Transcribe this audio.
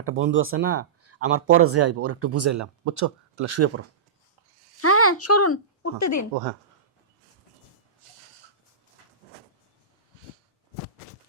একটা বন্ধু আছে না, আমার পরে যে আইবো, ওর একটু বুঝাইলাম, বুঝছো? তাহলে শুয়ে পড়ো। হ্যাঁ হ্যাঁ, সরুন, উঠতে দিন। ও হ্যাঁ।